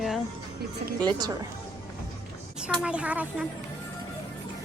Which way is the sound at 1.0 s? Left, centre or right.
Centre.